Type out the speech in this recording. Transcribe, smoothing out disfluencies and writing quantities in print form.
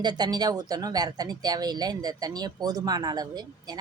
இந்த தண்ணி தான் ஊற்றணும், வேறு தண்ணி தேவையில்லை. இந்த தண்ணியே போதுமான அளவு. ஏன்னா.